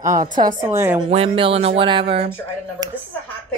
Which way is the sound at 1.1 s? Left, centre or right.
Right.